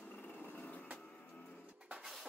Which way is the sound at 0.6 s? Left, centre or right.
Left.